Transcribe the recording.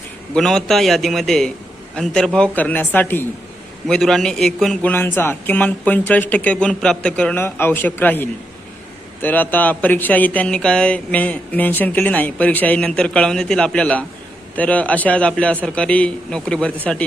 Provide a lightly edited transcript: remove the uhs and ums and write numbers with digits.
गुणवत्ता यादीमध्ये अंतर्भाव करण्यासाठी उमेदवारांनी एकूण गुणांचा किमान 45% गुण प्राप्त करणं आवश्यक राहील. तर आता परीक्षा ही त्यांनी काय मेन्शन केली नाही, परीक्षा ही नंतर कळवण्यात येईल आपल्याला. तर अशाच आपल्या सरकारी नोकरी भरतीसाठी.